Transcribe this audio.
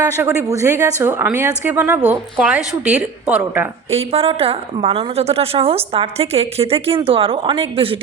আশা করি বুঝেই গেছো আমি আজকে বানাবো কড়াইশুঁটির পরোটা। এই পরোটা বানানো যতটা সহজ তার থেকে খেতে কিন্তু আরও অনেক বেশি।